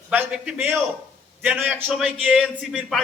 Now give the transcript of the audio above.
বা একটি মেয়েও যেন এক সময় গিয়ে এনসিপির।